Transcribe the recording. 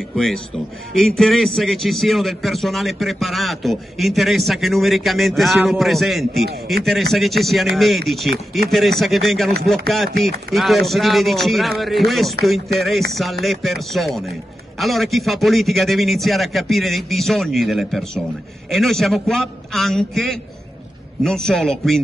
Questo. Interessa che ci siano del personale preparato, interessa che numericamente siano presenti, interessa che ci siano i medici, interessa che vengano sbloccati i corsi di medicina. Questo interessa alle persone. Allora chi fa politica deve iniziare a capire i bisogni delle persone e noi siamo qua anche, non solo quindi.